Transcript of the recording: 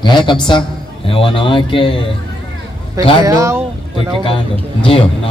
Kabisa. Wanawake peke yao, peke kando. Ndio.